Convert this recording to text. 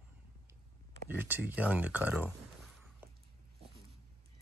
You're too young to cuddle.